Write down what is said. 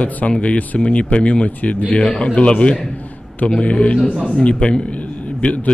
Сатсанга, если мы не поймем эти две главы, то мы не поймем, то